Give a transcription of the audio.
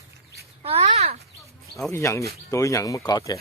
อ๋อ เอาอีหยังนี่ ตัวอีหยังมาเกาะแกะ